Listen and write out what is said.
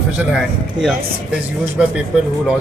Artificial hand. Yeah. It is used by people who lost.